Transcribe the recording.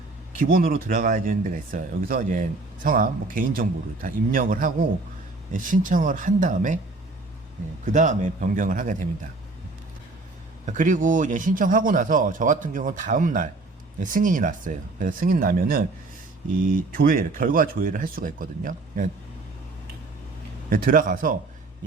기본으로 들어가야 되는 데가 있어요. 여기서 이제 성함, 뭐 개인정보를 다 입력을 하고 신청을 한 다음에 그 다음에 변경을 하게 됩니다. 그리고 이제 신청하고 나서 저 같은 경우는 다음 날 승인이 났어요. 그래서 승인 나면은 이 조회를, 결과 조회를 할 수가 있거든요. 들어가서.